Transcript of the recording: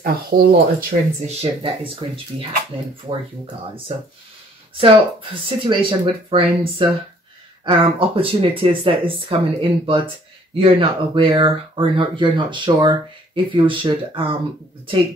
A whole lot of transition that is going to be happening for you guys. So situation with friends, opportunities that is coming in, but you're not aware or not, you're not sure if you should take.